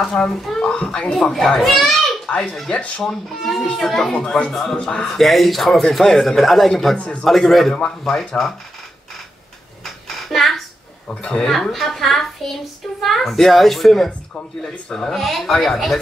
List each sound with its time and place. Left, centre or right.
0.0 s speech: centre
1.1 s speech: centre
2.7 s speech: left
3.0 s speech: centre
4.1 s speech: centre
4.5 s speech: centre
7.0 s speech: left
7.2 s speech: centre
10.0 s a sound: centre
11.1 s speech: left
11.4 s speech: centre